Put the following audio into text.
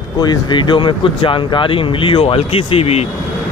आपको इस वीडियो में कुछ जानकारी मिली हो हल्की सी भी।